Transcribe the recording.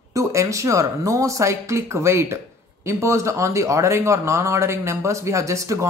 To ensure no cyclic weight imposed on the ordering or non-ordering numbers, we have just gone